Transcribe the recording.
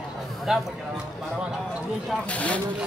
دا پکې روانه.